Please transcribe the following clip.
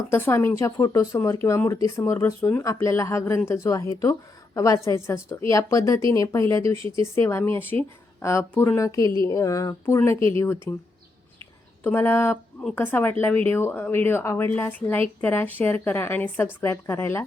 फक्त स्वामींच्या फोटोसमोर किंवा मूर्तीसमोर बसून आपल्याला हा ग्रंथ जो आहे तो वाचायचा असतो. या पद्धतीने पहिल्या दिवशीची सेवा मी अशी पूर्ण केली होती. तुम्हाला कसा वाटला व्हिडिओ? व्हिडिओ आवडल्यास लाईक करा, शेअर करा आणि सबस्क्राईब करायला.